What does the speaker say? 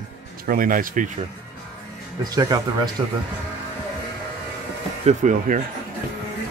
It's a really nice feature. Let's check out the rest of the fifth wheel here.